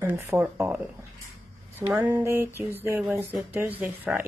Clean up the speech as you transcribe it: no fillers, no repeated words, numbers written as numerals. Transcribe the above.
And for all. It's Monday, Tuesday, Wednesday, Thursday, Friday.